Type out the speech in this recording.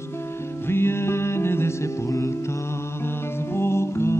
Viene de sepultadas bocas.